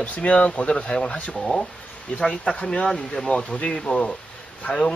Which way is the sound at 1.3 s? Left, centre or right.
Centre.